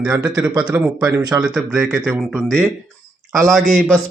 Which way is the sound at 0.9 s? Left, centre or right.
Right.